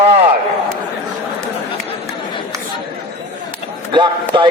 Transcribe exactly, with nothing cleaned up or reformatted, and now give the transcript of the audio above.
Black.